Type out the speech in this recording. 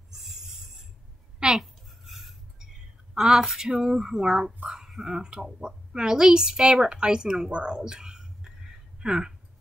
Hey. Off to work. Off to work. My least favorite place in the world. Huh.